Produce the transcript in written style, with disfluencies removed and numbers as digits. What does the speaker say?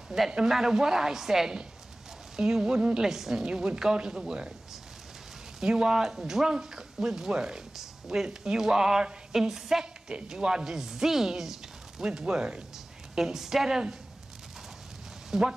That no matter what I said, you wouldn't listen. You would go to the words. You are drunk with words. You are infected. You are diseased with words. Instead of what